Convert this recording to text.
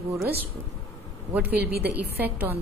What will be the effect on